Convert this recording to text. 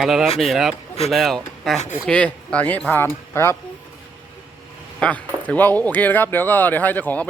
แล้วนะครับนี่นะครับขึ้นแล้วอ่ะโอเคอย่างนี้ผ่านนะครับ อ่ะถือว่าโอเคนะครับเดี๋ยวให้เจ้าของเอาไป